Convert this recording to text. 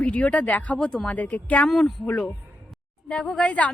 ভিডিওটা দেখাবো তোমাদেরকে কেমন হলো। দেখো গাইজ।